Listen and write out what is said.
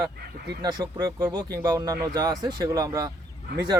কীটনাশক প্রয়োগ করব কিংবা অন্যান্য যা আছে সেগুলো আমরা।